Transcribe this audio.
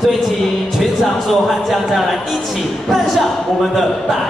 所以请全场所有悍将家人一起看向我们的大。